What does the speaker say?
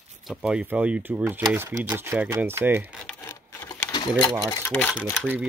What's up, all you fellow YouTubers? JSpeed just checking in and say interlock switch in the previous.